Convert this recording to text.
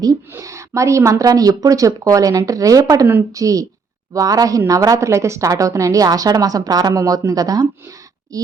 మరి ఈ మంత్రాన్ని ఎప్పుడు చెప్పుకోవాలి అని అంటే రేపటి నుంచి వారాహి నవరాత్రులు అయితే స్టార్ట్ అవుతున్నాయండి. ఆషాఢ మాసం ప్రారంభమవుతుంది కదా. ఈ